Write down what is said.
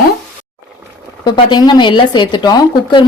இப்போ பார்த்தீங்கன்னா நம்ம எல்லாம் சேர்த்துட்டோம். குக்கர்.